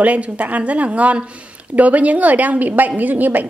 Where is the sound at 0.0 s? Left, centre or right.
Right.